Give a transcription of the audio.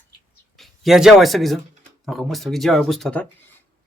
या जेवाय सगळीजण. हो का, मस्त जेवाय बसतो आता.